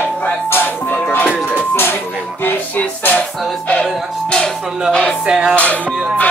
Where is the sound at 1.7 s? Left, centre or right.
Left.